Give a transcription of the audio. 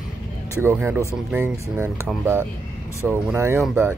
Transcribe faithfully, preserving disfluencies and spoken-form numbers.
to go handle some things and then come back. So when I am back,